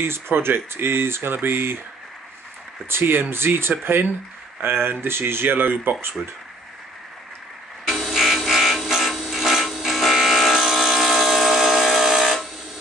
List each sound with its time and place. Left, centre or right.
0.0 s speech: right
2.9 s speech: right
4.8 s speech: right
7.8 s wood: centre